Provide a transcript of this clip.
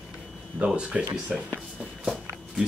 That was crispy side. You